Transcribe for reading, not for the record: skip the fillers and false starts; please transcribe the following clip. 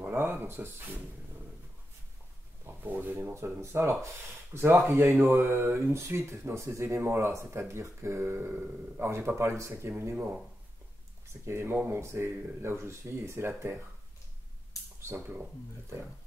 Voilà, donc ça c'est par rapport aux éléments, ça donne ça. Alors, il faut savoir qu'il y a une suite dans ces éléments-là, c'est-à-dire que... Alors, j'ai pas parlé du cinquième élément. Le cinquième élément, bon, c'est là où je suis et c'est la terre, tout simplement, la terre.